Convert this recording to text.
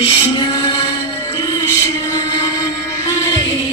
Krishna.